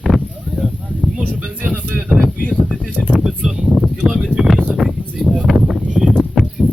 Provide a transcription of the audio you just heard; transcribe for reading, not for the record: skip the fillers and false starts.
Тому що бензина то є далеко їхати, 1500 кілометрів їхати і цей.